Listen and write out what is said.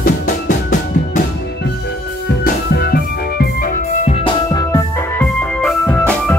(no speech)